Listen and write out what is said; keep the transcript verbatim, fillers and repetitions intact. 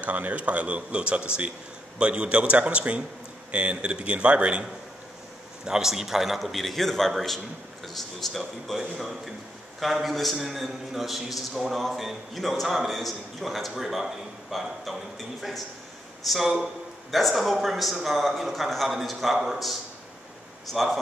Icon there. It's probably a little, little tough to see, but you would double tap on the screen and it'll begin vibrating. And obviously, you're probably not gonna be able to hear the vibration because it's a little stealthy, but you know, you can kind of be listening and you know, she's just going off and you know what time it is and you don't have to worry about anybody throwing anything in your face. So that's the whole premise of uh, you know, kind of how the Ninja Clock works. It's a lot of fun.